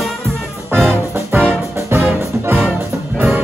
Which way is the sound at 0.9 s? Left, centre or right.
Right.